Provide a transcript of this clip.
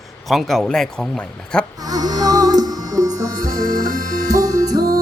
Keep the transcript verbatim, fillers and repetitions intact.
ของเก่าแลกของใหม่นะครับ กรมส่งเสริมอุ้มชู